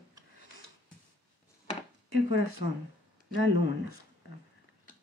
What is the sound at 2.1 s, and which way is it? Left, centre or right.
Speech, right.